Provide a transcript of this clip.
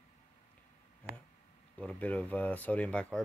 A little bit of sodium bicarbonate.